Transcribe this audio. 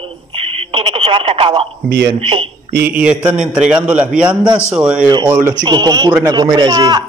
tiene que llevarse a cabo. Bien. Sí. ¿Y están entregando las viandas o los chicos concurren a comer allí?